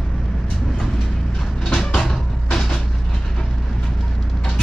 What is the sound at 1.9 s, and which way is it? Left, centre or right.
Vehicle, centre.